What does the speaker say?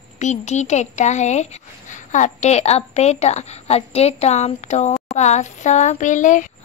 पीढ़ी देता है। आते आपे आते काम तो पासा पिले।